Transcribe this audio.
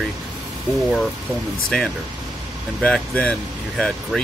or Pullman Standard. And back then, you had great